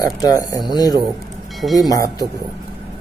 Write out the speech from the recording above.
একটা এমনই রোগ, খুবই মারাত্মক রোগ।